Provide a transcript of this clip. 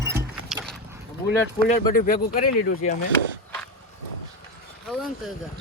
Bullet ફુલેટ બધું ભેગું કરી લીધું છે અમે.